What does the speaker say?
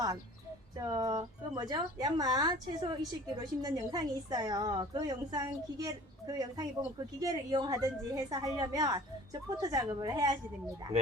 그 뭐죠? 얀마 채소 이식기로 심는 영상이 있어요. 그 영상이 보면 그 기계를 이용하든지 해서 하려면 저 포트 작업을 해야지 됩니다. 네.